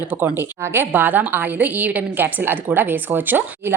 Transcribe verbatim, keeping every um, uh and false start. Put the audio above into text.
కలుపుకోండి. అలాగే బాదాం ఆయిల్, ఈ విటమిన్ క్యాప్సిల్ అది కూడా వేసుకోవచ్చు. ఇలా.